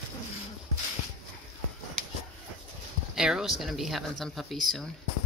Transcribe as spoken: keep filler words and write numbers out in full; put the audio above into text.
Arrow's gonna be having some puppies soon.